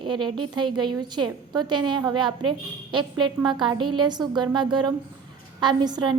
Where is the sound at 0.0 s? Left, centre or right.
Centre.